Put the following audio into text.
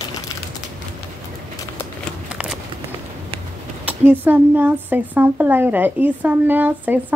Eat some now, say something for later. Eat some now, say something.